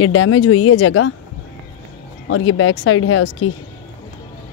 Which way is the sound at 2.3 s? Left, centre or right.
Left.